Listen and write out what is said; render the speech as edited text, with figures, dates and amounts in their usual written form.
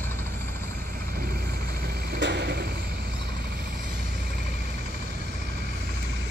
(no speech)